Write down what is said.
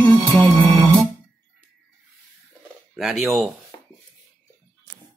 Radio.